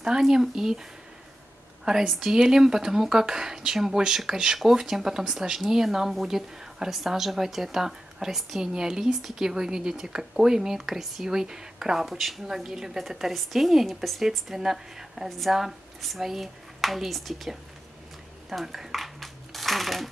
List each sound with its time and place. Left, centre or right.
0.0 s speech: centre
1.9 s speech: centre
18.5 s a sound: centre